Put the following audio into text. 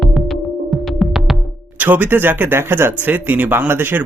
ছবিতে যাকে দেখা যাচ্ছে তিনি বাংলাদেশের।